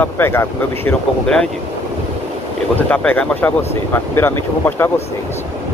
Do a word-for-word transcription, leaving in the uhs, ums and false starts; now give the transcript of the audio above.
Dá pra pegar, porque meu bicheiro é um pouco grande. Eu vou tentar pegar e mostrar a vocês, mas primeiramente eu vou mostrar a vocês.